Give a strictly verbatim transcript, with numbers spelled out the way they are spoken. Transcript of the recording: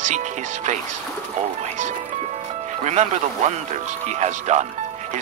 Seek his face always. Remember the wonders he has done, his